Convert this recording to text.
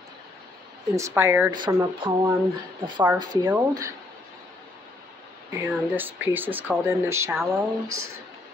Inspired from a poem, The Far Field. And this piece is called In the Shallows.